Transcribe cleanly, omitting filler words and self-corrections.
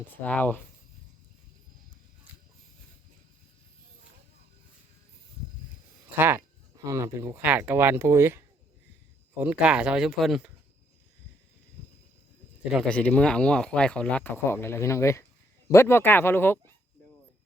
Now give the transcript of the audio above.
20 คาด เฮาน่ะเป็นผู้คาดกะหว่านปุ๋ย ขนกล้าซอยซุเพิ่น จักหน่อยก็สิได้เมือเอางัวเอาควายเข้าหลักเข้าคอกแล้วล่ะพี่น้องเอ้ย เบิดบ่กล้าพ่อลูกหก โดย